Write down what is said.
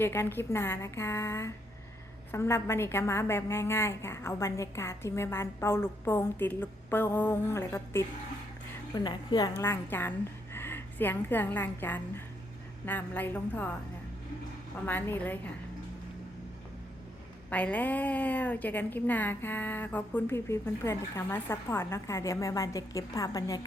จอกันคลิปหน้านะคะ สำหรับวันนี้ก็มาแบบง่ายๆ ค่ะ เอาบรรยากาศที่แม่บ้านเป่าลูกโป่งติดลูกโป่งแล้วก็ติด คุณนะเครื่องล้างจาน เสียงเครื่องล้างจาน น้ำไหลลงท่อค่ะ ประมาณนี้เลยค่ะ ไปแล้วเจอกันคลิปหน้าค่ะ ขอบคุณพี่ๆเพื่อนๆที่เข้ามา support เนาะค่ะเดี๋ยวแม่บ้านจะเก็บภาพบรรยากาศ